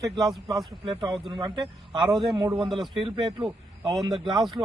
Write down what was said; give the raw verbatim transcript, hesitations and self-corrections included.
Glass, plastic plate రావద్దు. అంటే ఆ రోజే మూడు వందల స్టీల్ ప్లేట్లు, వంద గ్లాసులు.